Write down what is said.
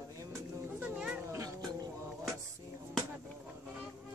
Punten ya.